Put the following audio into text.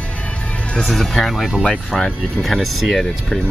This is apparently the lakefront. You can kind of see it. It's pretty